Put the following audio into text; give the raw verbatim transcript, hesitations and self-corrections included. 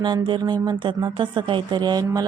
अंधेर नाही म्हणतात ना, तसं काहीतरी आहे. आणि मला.